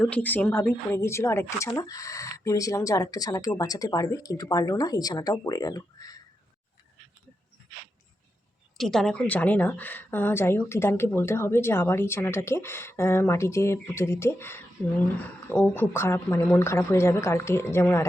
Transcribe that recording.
ঠিক সেমভাবেই পড়ে গিয়েছিলো আরেকটি ছানা। ভেবেছিলাম যে আরেকটা ছানাকেও বাঁচাতে পারবে, কিন্তু পারলো না, এই ছানাটাও পড়ে গেল। তিতান এখন জানে না। যাই হোক, তিতানকে বলতে হবে যে আবার এই ছানাটাকে মাটিতে পুঁতে দিতে। ও খুব খারাপ, মানে মন খারাপ হয়ে যাবে কালকে যেমন আর।